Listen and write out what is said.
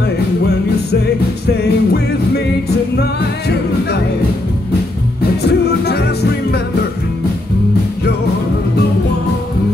When you say, stay with me tonight. Tonight, tonight. Just remember, you're the one.